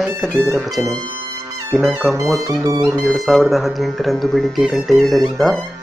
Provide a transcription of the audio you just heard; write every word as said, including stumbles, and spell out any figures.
ವಿನಾಯಕ ದೇವರ ಭಜನೆ. ದಿನಾಂಕ ಮೂವತ್ತೊಂದು ಮೂರು ಎರಡು ಸಾವಿರದ ಹದಿನೆಂಟರಂದು ಬೆಳಿಗ್ಗೆ ಗಂಟೆ ಏಳರಿಂದ.